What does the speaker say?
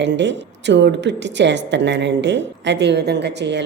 అండి. చోడు పిట్టి చేస్తున్నానండి. అది ఏ విధంగా చేయాలో.